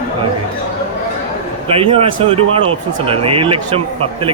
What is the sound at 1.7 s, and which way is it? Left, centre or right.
Speech, right.